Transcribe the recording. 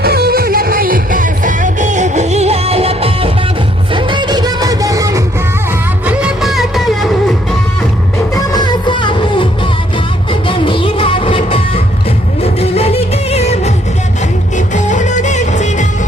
పువ్వుల పైట సాగే ఉయ్యాల పాట, సందడిగా మొదలంట పల్లె పాటల ఊట, పెద్దమాస పూట దాటగా నీరాకట, ముద్దులొలికే ముద్ద బంతి పూలు తెచ్చిన.